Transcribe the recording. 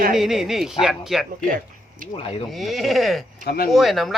นี่ เขียด เขียด โอ้ ไหลลง นี่ โอ้ย น้ำล